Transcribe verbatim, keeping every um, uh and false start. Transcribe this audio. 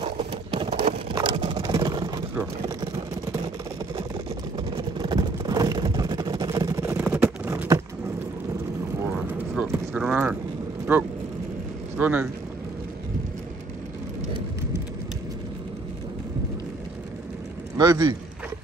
Let's go. Good boy. Let's go. Let's get around here. Let's go. Let's go, Navy. Navy.